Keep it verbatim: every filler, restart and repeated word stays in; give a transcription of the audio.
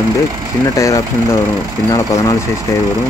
வந்து சின்ன tyre option தான் வரும். பின்னால் பதினாலு சைஸ் டயர் வரும்.